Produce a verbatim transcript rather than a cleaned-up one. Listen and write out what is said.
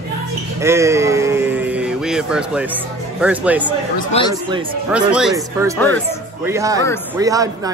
Hey, we in first place. First place. First place. First place. First place. First place. Where you hiding? First. Where you hiding?